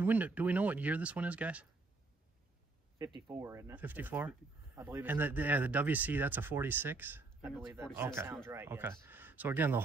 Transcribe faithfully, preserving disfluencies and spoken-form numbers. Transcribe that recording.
Do we know what year this one is, guys? fifty-four, isn't it? fifty-four? I believe it's. And the, the, yeah, the W C, that's a forty-six? I believe that, that Okay. sounds right, Okay. Yes. So again, the